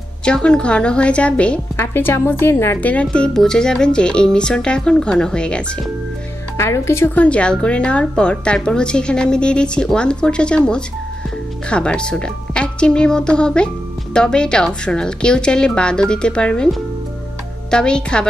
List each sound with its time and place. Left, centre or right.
0.2 s a woman's voice: centre
1.8 s a woman's voice: left
2.8 s a woman's voice: centre
6.5 s speech: left
7.2 s a woman's voice: centre
17.6 s a woman's voice: centre